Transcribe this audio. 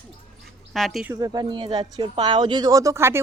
হ্যাঁ, tissue paper নিয়ে যাচ্ছি। ওর পা, ও যদি ও তো খাটে।